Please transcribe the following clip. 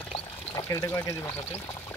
এক ক্যারেটে কয় কেজি মাছ আছে?